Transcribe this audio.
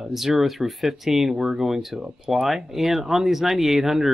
0 through 15, we're going to apply. And on these 9800